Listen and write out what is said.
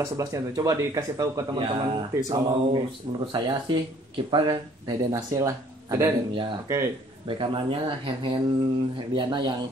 11-nya tuh. Coba dikasih tahu ke teman-teman Ya, tim Simamaung nih. kalau menurut saya sih kiper Deden Nasir lah. Deden. Ya. Oke. Bek kanannya Hen Hen Herdiana yang